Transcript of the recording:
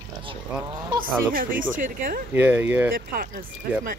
That's all right. See how these two together? Yeah, yeah. They're partners. That's